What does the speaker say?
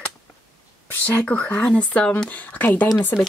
Przekochane są. Okej, dajmy sobie.